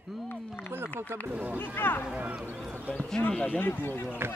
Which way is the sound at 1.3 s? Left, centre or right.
Right.